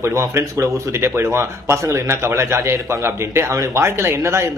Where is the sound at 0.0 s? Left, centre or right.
Right.